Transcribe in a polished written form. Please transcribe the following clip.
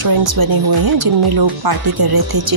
Restaurants बने हुए हैं जिनमें लोग पार्टी कर रहे थे।